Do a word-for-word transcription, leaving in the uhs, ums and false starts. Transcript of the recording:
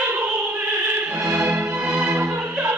Onore.